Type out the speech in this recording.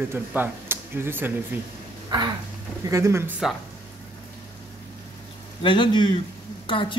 Étonne pas. Jésus s'est levé. Ah, regardez même ça. Les gens du quartier.